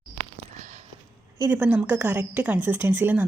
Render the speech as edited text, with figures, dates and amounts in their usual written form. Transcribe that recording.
ഇതിപ്പം നമുക്ക് കറക്റ്റ് കൺസിസ്റ്റൻസിയിൽ.